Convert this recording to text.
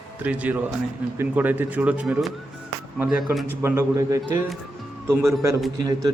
30 అని pin code అయితే చూడొచ్చు మీరు. మళ్ళీ అక్కడ నుంచి బండ్లగూడకి అయితే 90 రూపాయల బుకింగ్ అయితే.